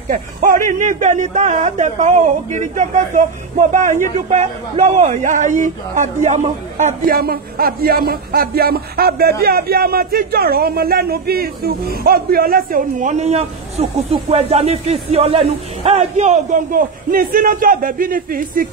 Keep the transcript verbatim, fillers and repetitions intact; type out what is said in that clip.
Orí nígbẹ́ni tá a tẹ̀pá ògiri jókòó. Mo bá yín dúpẹ́ lọ́wọ́ ìyá yín, abiyamọ, abiyamọ, abiyamọ, abiyamọ, Àbẹ̀bí abiyamọ tí jọ̀rọ̀ ọmọ lẹ́nu bí iṣu. Ó gbé ọlẹ́sẹ̀ ònù wọn níyàn, ṣùkùṣùkù ẹja ní fi sí ọ lẹ́nu, ẹ̀gbin ògòǹgò ní sínátọ̀ Àbẹ̀bí ní fi sí.